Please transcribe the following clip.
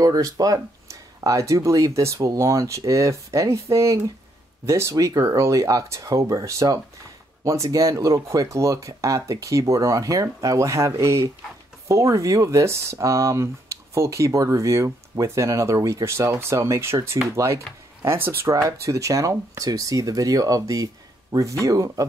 Orders, but I do believe this will launch, if anything, this week or early October. So once again, a little quick look at the keyboard around here. I will have a full review of this, full keyboard review within another week or so. So make sure to like and subscribe to the channel to see the video of the review of